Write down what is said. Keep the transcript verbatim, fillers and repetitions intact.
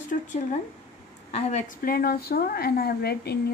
Understood, children? I have explained also and I have read in.